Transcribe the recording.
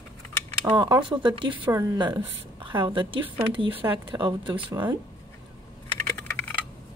Also the different length have the different effect of this one.